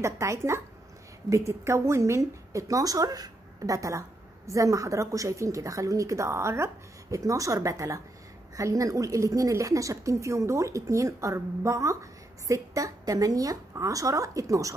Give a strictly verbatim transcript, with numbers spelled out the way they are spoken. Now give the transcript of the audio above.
بتاعتنا بتتكون من اتناشر بتلة زي ما حضراتكم شايفين كده. خلوني كده أقرب، اتناشر بتلة. خلينا نقول الاتنين اللي إحنا شابكين فيهم دول اتنين أربعة ستة تمانية عشرة اتناشر.